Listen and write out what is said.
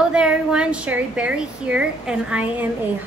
Hello there everyone, Sherry Berry here, and I am a